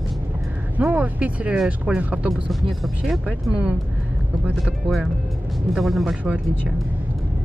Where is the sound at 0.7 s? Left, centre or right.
Right.